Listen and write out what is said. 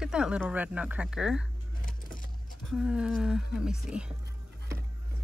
Look at that little red nutcracker. Let me see.